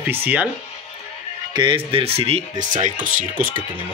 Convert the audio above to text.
Oficial, que es del CD de Psycho Circus que tenemos.